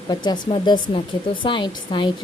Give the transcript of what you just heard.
50માં 10 નાખીએ તો 60, 60.